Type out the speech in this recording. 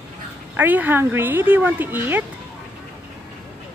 Are you hungry? Do you want to eat?